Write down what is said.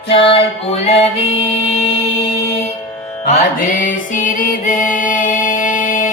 புலவி அது சிறிது.